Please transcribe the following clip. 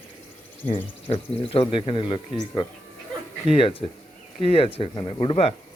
এটাও দেখে নিল কি কর, কি আছে, কি আছে ওখানে, উঠবা?